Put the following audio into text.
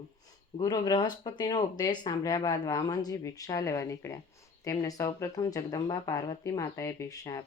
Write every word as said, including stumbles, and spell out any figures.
ગુરુ બૃહસ્પતિનો ઉપદેશ સાંભળ્યા બાદ વામનજી ભિક્ષા લેવા નીકળ્યા. તેમને સૌપ્રથમ જગદંબા પાર્વતી માતાએ ભિક્ષા આપી.